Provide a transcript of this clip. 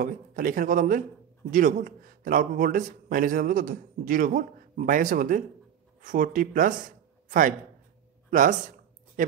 হবে। তাহলে এখানে কত আমাদের 0 ভোল্ট। তাহলে output voltage minus আমাদের কত 0 ভোল্ট, বায়োস আমাদের 40 প্লাস 5 প্লাস।